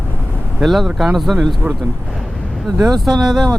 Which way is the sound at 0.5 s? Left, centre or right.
Centre.